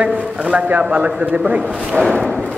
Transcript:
अखलाकियात आला दर्जे पर है।